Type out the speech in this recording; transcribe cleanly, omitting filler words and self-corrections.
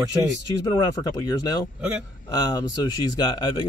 She's been around for a couple years now. Okay. So she's got, I think.